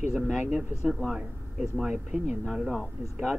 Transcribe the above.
She's a magnificent liar. Is my opinion? Not at all. Is God